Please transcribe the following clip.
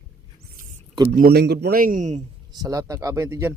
Good morning, good morning sa lahat ng kaabay natin dyan.